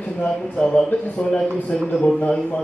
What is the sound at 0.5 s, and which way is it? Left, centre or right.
Speech, left.